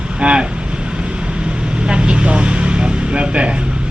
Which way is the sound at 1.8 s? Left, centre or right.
Right.